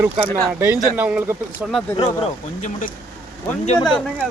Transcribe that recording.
உட்கார்னா danger உங்களுக்கு சொன்னா தெரியும். ப்ரோ கொஞ்சம் மட்டும், கொஞ்சம் மட்டும்.